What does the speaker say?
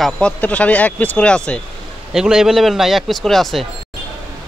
প্রত্যেকটা শাড়ি এক পিস করে আছে, এগুলো অ্যাভেলেবেল নাই, এক পিস করে আছে।